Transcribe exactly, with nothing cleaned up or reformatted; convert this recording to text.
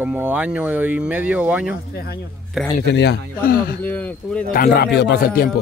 Como año y medio o año. Tres años. Tres años tiene ya. Cuatro va a cumplir en octubre. Tan rápido pasa el tiempo.